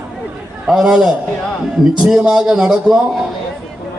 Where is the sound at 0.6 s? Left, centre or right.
Centre.